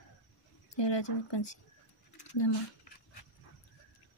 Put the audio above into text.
Area frequency.